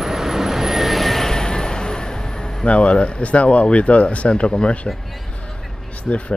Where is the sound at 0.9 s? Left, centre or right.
Centre.